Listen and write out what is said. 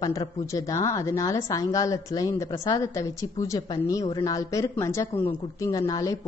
பண்ற பூஜை தான். அதனால சாயங்காலத்துல இந்த பிரசாதத்தை வச்சு பூஜை பண்ணி ஒரு 4 பேருக்கு மஞ்சள் குங்குமம் கொடுத்தீங்கன்னாலே.